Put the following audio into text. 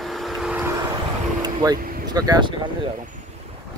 वही उसका कैश निकालने जा रहा हूँ।